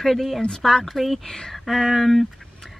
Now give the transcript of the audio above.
Pretty and sparkly.